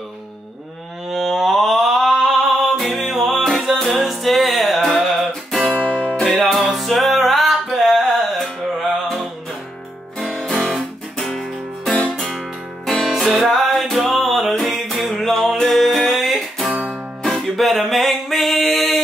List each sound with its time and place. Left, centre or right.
1.1 s music: centre
5.8 s music: left
6.2 s music: centre
10.1 s music: centre